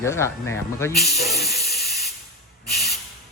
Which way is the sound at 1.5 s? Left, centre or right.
Left.